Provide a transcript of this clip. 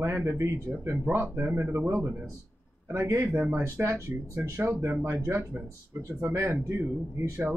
Land of Egypt, and brought them into the wilderness. And I gave them my statutes, and showed them my judgments, which if a man do, he shall